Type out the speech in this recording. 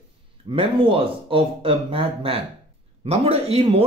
Memoirs of a Madman. നമ്മുടെ ഈ